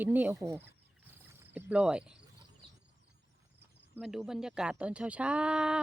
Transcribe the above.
นี่โอ้โห เรียบร้อย มาดูบรรยากาศตอนเช้าๆ